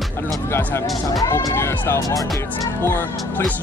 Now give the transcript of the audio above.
I don't know if you guys have these type of open air style markets or places.